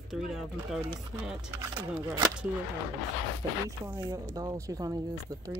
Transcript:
$3.30. You're going to grab two of those. For each one of those, you're going to use the 3.